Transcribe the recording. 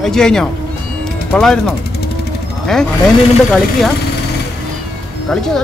കഴിച്ചു കഴിഞ്ഞോ? കൊള്ളായിരുന്നോ? കടയിൽ നിന്നിട്ട് കളിക്കുക, കളിച്ചോ.